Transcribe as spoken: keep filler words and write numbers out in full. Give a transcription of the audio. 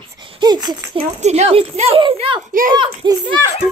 No, no, no, no, no.